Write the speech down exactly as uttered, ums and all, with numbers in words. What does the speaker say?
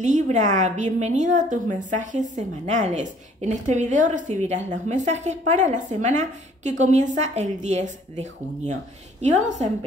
Libra, bienvenido a tus mensajes semanales. En este video recibirás los mensajes para la semana que comienza el diez de junio. Y vamos a empezar.